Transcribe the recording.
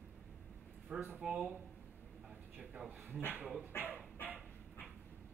First of all, I have to check out new code.